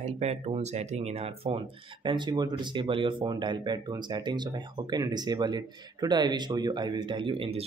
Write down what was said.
Dialpad tone setting in our phone. Once you want to disable your phone dialpad tone setting, so how can you disable it? Today I will show you, I will tell you in this.